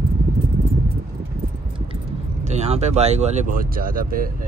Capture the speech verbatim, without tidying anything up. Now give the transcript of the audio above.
तो यहाँ पे बाइक वाले बहुत ज़्यादा पे।